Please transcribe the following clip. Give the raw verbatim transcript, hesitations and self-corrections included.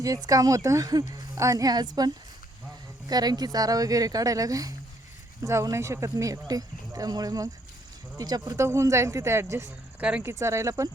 हेच काम होतं आणि आज पण, कारण की चारा वगैरे काढायला काय जाऊ नाही शकत मी एकटी, त्यामुळे मग तिच्यापुरतं होऊन जाईल तिथे ॲडजस्ट, कारण की चरायला पण.